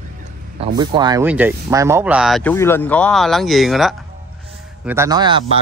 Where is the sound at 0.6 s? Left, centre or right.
Centre.